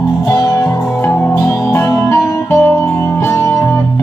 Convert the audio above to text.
(no speech)